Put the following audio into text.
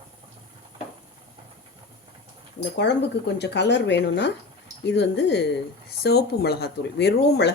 இந்த குழம்புக்கு கொஞ்சம் கலர் வேணும்னா இது வந்து சிவப்பு மிளகாத்தூள், வெறும்.